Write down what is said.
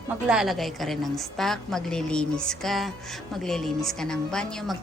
Maglalagay ka rin ng stock, maglilinis ka ng banyo.